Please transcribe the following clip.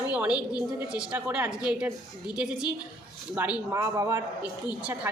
আমি অনেক দিন থেকে চেষ্টা করে আজকে এটা দিতে এসেছি। বাড়ির মা বাবার একটু ইচ্ছা থাকে।